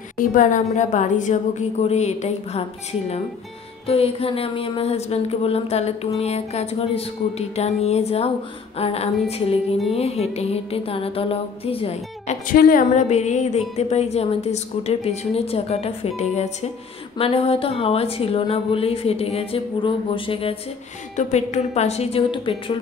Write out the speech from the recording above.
এবার আমরা বাড়ি যাব কি করে এটাই ভাবছিলাম। তো এখানে আমি আমার হাজব্যান্ডকে বললাম, তাহলে তুমি এক কাজ করো, স্কুটিটা নিয়ে যাও আর আমি ছেলেকে নিয়ে হেঁটে হেঁটে তারাতলা অবধি যাই। অ্যাকচুয়ালি আমরা বেরিয়েই দেখতে পাই যে আমাদের স্কুটির পেছনের চাকাটা ফেটে গেছে, মানে হয়তো হাওয়া ছিল না বলেই ফেটে গেছে, পুরো বসে গেছে। তো পেট্রোল পাশেই যেহেতু পেট্রোল